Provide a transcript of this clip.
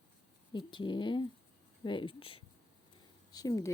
2 ve 3. Şimdi.